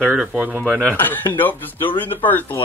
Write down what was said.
Third or fourth one by now? Nope, just still reading the first one.